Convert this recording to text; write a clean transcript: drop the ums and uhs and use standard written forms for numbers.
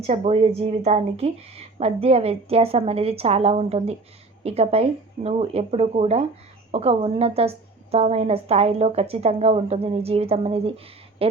జీవితానికి మధ్య వ్యత్యాసం అనేది చాలా ఉంటుంది. ఇకపై నువ్వు ఎప్పుడు కూడా ఒక ఉన్నతమైన స్థాయిలో ఖచ్చితంగా ఉంటుంది నీ జీవితం అనేది.